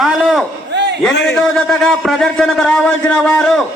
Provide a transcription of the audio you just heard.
8వ జతగా ప్రదర్శనకు రావాల్సిన వారు.